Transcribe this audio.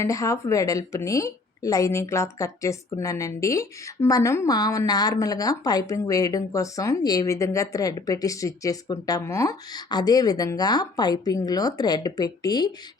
1.5 వెడల్పుని lining cloth cut చేసుకున్నానండి. మనం నార్మల్గా పైపింగ్ వేయడం కోసం ఏ విధంగా థ్రెడ్ పెట్టి స్టిచ్ చేసుకుంటామో అదే విధంగా పైపింగ్లో థ్రెడ్ పెట్టి.